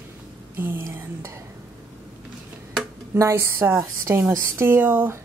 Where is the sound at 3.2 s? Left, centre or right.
Right.